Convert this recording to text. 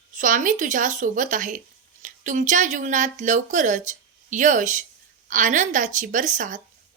स्वामी तुझ्या सोबत आहेत. तुमच्या जीवनात लवकरच यश, आनंदाची बरसात.